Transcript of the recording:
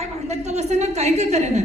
भांडत का बसना, काय काय करेना.